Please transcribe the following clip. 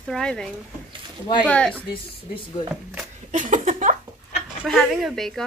Thriving. Why is this good? We're having a bake off.